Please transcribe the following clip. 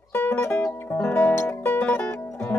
(no speech)